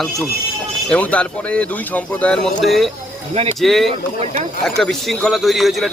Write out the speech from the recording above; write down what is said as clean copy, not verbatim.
ভাঙচুর এবং তারপরে দুই সম্প্রদায়ের মধ্যে যে একটা বিশৃঙ্খলা তৈরি হয়েছিল।